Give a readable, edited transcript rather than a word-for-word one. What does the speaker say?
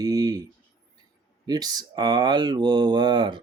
It's all over.